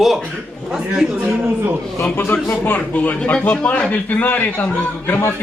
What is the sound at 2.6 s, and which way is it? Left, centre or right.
Speech, left.